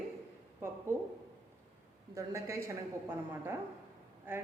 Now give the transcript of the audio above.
పప్పు, దొండకాయ శనగపప్పు అనమాట.